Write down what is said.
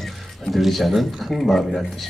흔들리지 않은 큰 마음이라는 뜻입니다.